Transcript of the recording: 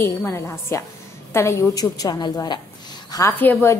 మన లాస్య తన YouTube channel ద్వారా. Happy birthday.